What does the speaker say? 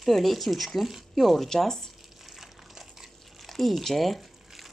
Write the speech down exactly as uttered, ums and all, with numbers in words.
Böyle iki üç gün yoğuracağız. İyice.